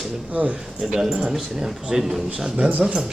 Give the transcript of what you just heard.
Evet. Nedenle hani seni empoze ediyorum zaten. Ben zaten.